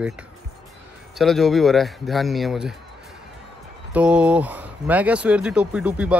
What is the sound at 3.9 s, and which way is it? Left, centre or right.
Speech, centre.